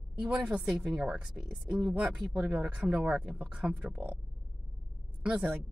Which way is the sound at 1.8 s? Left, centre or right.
Right.